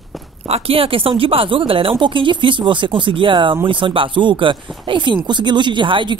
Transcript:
Aqui a questão de bazuca, galera, é um pouquinho difícil você conseguir a munição de bazuca. Enfim, conseguir loot de raid.